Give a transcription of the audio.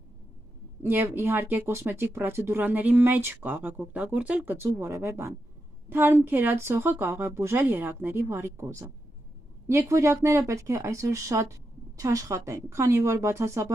Եվ իհարկե կոսմետիկ պրոցեդուրաների մեջ կարող եք օգտագործել կծու որևէ բան։ Թարմ քերած սոխը կարող է բուժել երակների վարիկոզը։ Եկվորյակները պետք է այսօր շատ չաշխատեն, քանի որ բացասաբար։